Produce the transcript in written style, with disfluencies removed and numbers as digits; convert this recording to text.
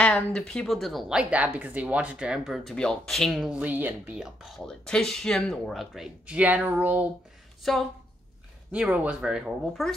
And the people didn't like that because they wanted their emperor to be all kingly and be a politician or a great general. So Nero was a very horrible person.